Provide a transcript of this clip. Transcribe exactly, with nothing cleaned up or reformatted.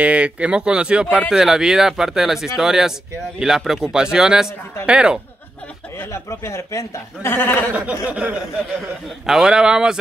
Eh, hemos conocido parte de la vida, parte de las historias y las preocupaciones, pero ella es la propia serpenta. Ahora vamos.